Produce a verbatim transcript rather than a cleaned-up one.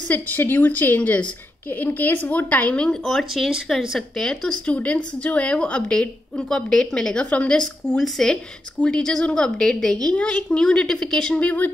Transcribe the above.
schedule changes, कि in case वो timing और चेंज कर सकते हैं तो स्टूडेंट्स जो है वो अपडेट, उनको अपडेट मिलेगा from their school से, स्कूल टीचर्स उनको अपडेट देगी, या एक न्यू नोटिफिकेशन भी वो।